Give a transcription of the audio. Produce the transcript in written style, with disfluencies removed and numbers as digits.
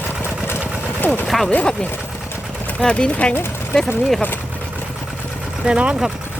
โอ้ข่าวเลยครับนี่ ดินแข็งได้ทำนี้ครับ แน่นอนครับ